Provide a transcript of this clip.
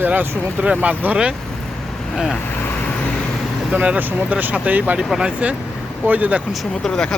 এরা সমুদ্রে মাছ ধরে, হ্যাঁ, এই জন্য এরা সমুদ্রের সাথেই বাড়ি বানাইছে। ওই যে দেখুন সমুদ্র দেখা।